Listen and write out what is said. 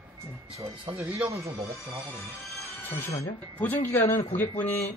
네. 제가 산지 1년은 좀 넘었긴 하거든요. 잠시만요. 보증기간은 고객분이